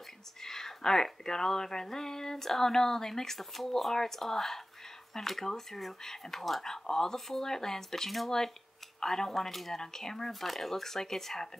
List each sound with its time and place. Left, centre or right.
0.4 s speech: centre
7.4 s speech: centre